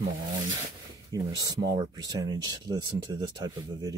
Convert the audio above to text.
Small, and even a smaller percentage listen to this type of a video.